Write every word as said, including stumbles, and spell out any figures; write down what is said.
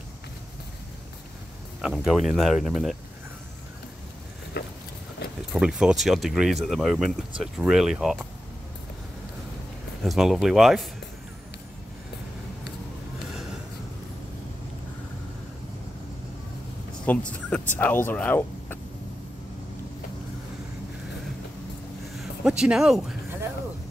And I'm going in there in a minute. It's probably forty odd degrees at the moment, so it's really hot. There's my lovely wife. Sun towels are out. What do you know? Hello.